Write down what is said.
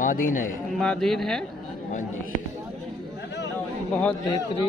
मादीन है। मादीन है। हाँ जी। बहुत बेहतरीन।